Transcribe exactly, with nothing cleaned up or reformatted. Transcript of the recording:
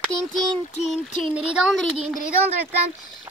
Tin tin tin tin ridon ridin ridon ridon.